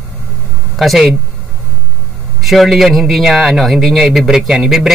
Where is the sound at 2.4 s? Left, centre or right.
Centre.